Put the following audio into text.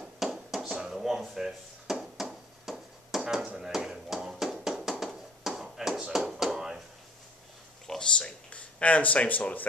So the 1/5 tan to the negative 1 of x over 5 plus c. And same sort of thing.